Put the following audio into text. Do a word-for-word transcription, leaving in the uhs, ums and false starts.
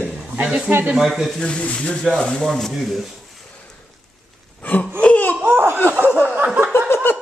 I just had to. Mike, that's your, your job. You wanted to do this.